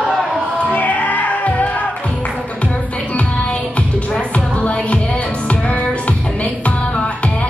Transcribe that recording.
Feels like a perfect night to dress up like hipsters and make fun of our ex.